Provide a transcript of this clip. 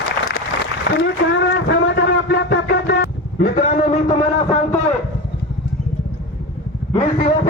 तुम्ही काय समाजाला आपल्या ताकद द्या. मित्रांनो, मी तुम्हाला सांगतोय, मी.